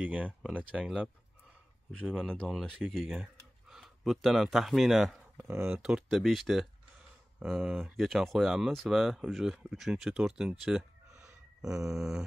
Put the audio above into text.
Kelgan, mana changlab, уже mana donlashga kelgan. Bu yerdan ham taxminan 4ta 5ta gacha qo'yamiz va уже 3-chi, 4-chi.